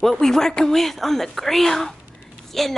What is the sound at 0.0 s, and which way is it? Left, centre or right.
Speech, centre.